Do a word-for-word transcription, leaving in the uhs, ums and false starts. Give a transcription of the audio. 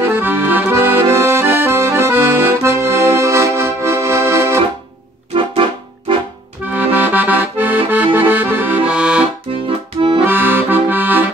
(no speech)